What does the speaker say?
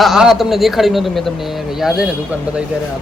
આ તમને દેખાડી નહોતું મેં, તમને યાદ હે ને દુકાન બતાવી ત્યારે.